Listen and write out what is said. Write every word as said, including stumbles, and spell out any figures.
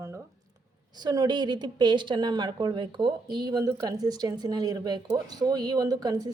So ನೋಡಿ, ಈ ರೀತಿ ಪೇಸ್ಟನ್ನು ಮಾಡ್ಕೊಳ್ಬೇಕು. ಈ ಒಂದು ಕನ್ಸಿಸ್ಟೆನ್ಸಿನಲ್ಲಿ ಇರಬೇಕು. ಸೊ ಈ ಒಂದು ಕನ್ಸಿಸ್.